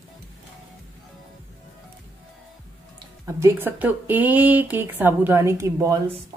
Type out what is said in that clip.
अब देख सकते हो एक एक साबूदाने की बॉल्स।